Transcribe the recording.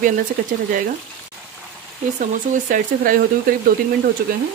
भी अंदर से कच्चा रह जाएगा। ये समोसों को इस साइड से फ्राई होते हुए करीब 2-3 मिनट हो चुके हैं।